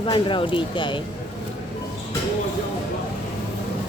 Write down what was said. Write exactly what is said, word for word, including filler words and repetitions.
บ้านเราดีใจ